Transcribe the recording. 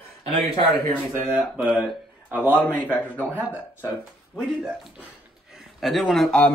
I know you're tired of hearing me say that, but a lot of manufacturers don't have that. So we do that. I do want to